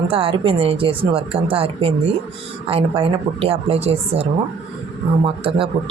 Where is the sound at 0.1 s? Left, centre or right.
Right.